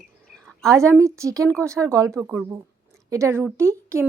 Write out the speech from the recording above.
আজ আমি চিকেন কষার গল্প করব। এটা রুটি কিংবা